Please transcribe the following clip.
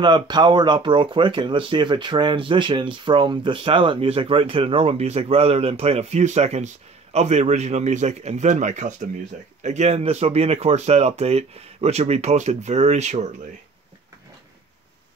I'm going to power it up real quick and let's see if it transitions from the silent music right into the normal music rather than playing a few seconds of the original music and then my custom music. Again, this will be in a Corset update, which will be posted very shortly.